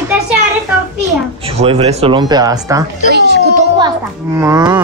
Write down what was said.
Așa are Sofia. Și voi vreți să o luăm pe asta? Păi, și cu tot cu asta. Ma.